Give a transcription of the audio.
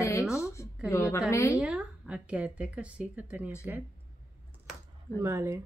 No? Que jo vermell. Tenia aquest, eh? Que sí, que tenia aquest. Vale.